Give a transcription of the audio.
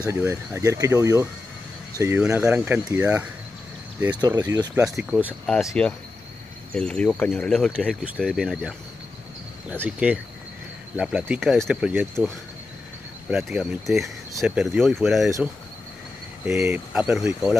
A llover. Ayer que llovió, se llevó una gran cantidad de estos residuos plásticos hacia el río Cañaveralejo, que es el que ustedes ven allá. Así que la platica de este proyecto prácticamente se perdió y fuera de eso ha perjudicado la